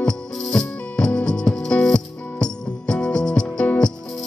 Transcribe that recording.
(no speech)